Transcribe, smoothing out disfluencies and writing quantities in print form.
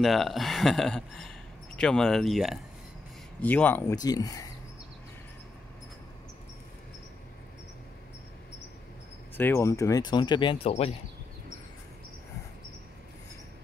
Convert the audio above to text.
的这么远，一望无尽。所以我们准备从这边走过去。